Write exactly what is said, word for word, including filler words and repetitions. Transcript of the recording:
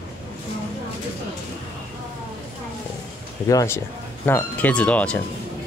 你不要乱写。那贴纸多少钱？